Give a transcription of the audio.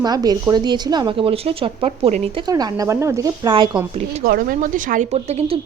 মা বের করে দিয়েছিল, আমাকে বলেছিল চটপট পরে নিতে, কারণ রান্নাবান্না ওদিকে প্রায় কমপ্লিট। এই গরমের মধ্যে শাড়ি পরতে কিন্তু